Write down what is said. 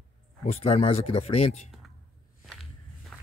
Mostrar mais aqui da frente.